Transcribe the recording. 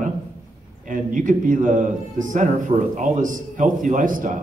And you could be the center for all this healthy lifestyle.